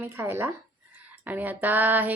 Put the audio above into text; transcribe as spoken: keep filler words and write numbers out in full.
मी खायला. आणि आता हे.